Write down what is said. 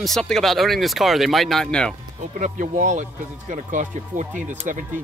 Something about owning this car they might not know. Open up your wallet because it's going to cost you 14 to 17.